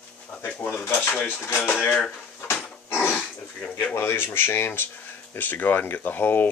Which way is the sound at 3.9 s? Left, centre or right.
Left.